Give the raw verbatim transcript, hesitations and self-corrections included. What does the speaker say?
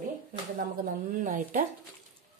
എന്നിട്ട് നമുക്ക് നന്നായിട്ട്.